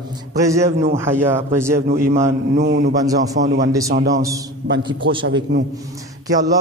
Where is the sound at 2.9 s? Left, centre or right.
Centre.